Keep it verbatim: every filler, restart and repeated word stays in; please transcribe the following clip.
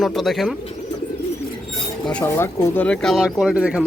নটটা দেখেন, মাশাআল্লাহ, কবুতরের কালার কোয়ালিটি দেখেন।